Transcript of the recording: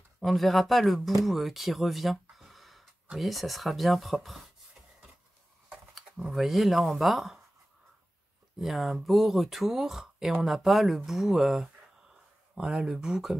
On ne verra pas le bout qui revient. Vous voyez, ça sera bien propre. Vous voyez, là en bas, il y a un beau retour et on n'a pas le bout, voilà, le bout comme